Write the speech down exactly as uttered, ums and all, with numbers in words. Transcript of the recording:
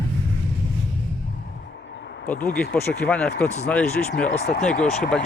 Po długich poszukiwaniach w końcu znaleźliśmy ostatniego już chyba.